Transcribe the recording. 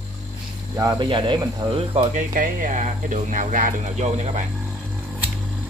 Rồi bây giờ để mình thử coi cái đường nào ra đường nào vô nha các bạn.